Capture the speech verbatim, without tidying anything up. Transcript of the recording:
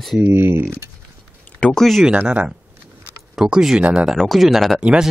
ろくじゅうななだん。ろくじゅうななだん、ろくじゅうななだん。イマジ